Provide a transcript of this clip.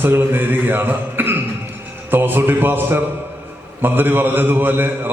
നേരുകയാണ്. തോമസുട്ടി പാസ്റ്റർ മന്ത്രി പറഞ്ഞതുപോലെ.